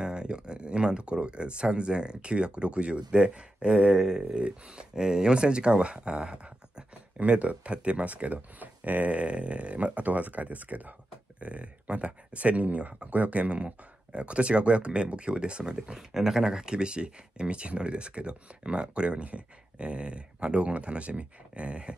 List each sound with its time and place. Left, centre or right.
0.0 s speech: right
3.9 s a sound: centre
4.4 s speech: right
7.2 s speech: right
16.1 s speech: centre; by 21.9 s right